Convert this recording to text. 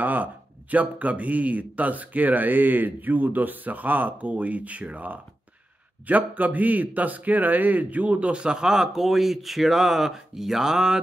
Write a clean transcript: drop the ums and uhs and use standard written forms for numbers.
जब कभी तज़किरे जूद सखा कोई छिड़ा, जब कभी तज़किरे जूद सखा कोई छिड़ा, याद।